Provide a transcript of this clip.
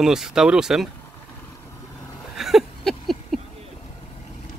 Z Taurusem.